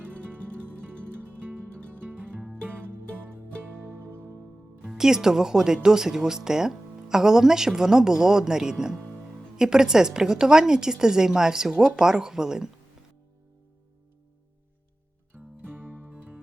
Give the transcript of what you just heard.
Тісто виходить досить густе, а головне, щоб воно було однорідним. І процес приготування тіста займає всього пару хвилин.